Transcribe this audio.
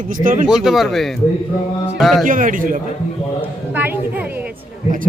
বুঝতে পারবেন? বলতে পারবেন। কিভাবে হারিয়েছিল আপনার? বাড়ি থেকে হারিয়ে গেছিল। আচ্ছা।